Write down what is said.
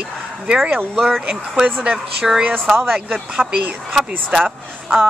Very alert, inquisitive, curious, all that good puppy stuff.